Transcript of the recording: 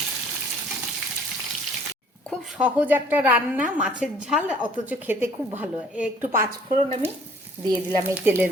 খুব সহজ একটা রান্না মাছের ঝাল, অথচ খেতে খুব ভালো। একটু পাঁচফোড়ন আমি দিয়ে দিলাম এই তেলের।